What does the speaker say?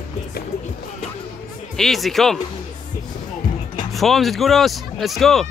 Easy, komm. Form sieht gut aus. Let's go.